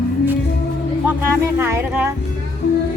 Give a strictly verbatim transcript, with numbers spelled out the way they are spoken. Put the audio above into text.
พ่อค้าแม่ขายนะคะ